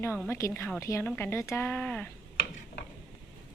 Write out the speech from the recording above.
น้องมากินข้าวเที่ยงนำกันเด้อจ้า